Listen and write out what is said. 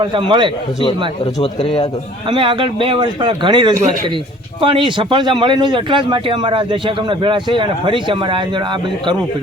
મળે. રજૂઆત કરી આગળ? અમે આગળ 2 વર્ષ પહેલાં ઘણી રજૂઆત કરી, પણ એ સફળતા મળી નથી. એટલા જ માટે અમારા દશાગામના ભેળા થઈ અને ફરીથી અમારે આ બધું કરવું પડ્યું.